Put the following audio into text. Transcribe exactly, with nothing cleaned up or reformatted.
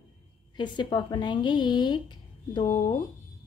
फिर से पफ बनाएंगे, एक दो।